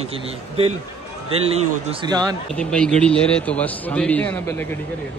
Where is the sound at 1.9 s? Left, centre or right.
Centre.